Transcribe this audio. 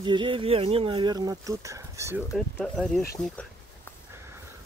Деревья, они, наверное, тут все это орешник.